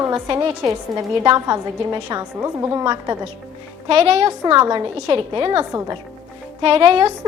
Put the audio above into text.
Sene içerisinde birden fazla girme şansınız bulunmaktadır. TRYÖS sınavlarının içerikleri nasıldır? TRYÖS